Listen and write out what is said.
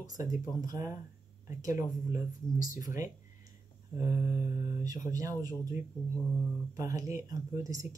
Ça dépendra à quelle heure vous me suivrez. Je reviens aujourd'hui pour parler un peu de ce qui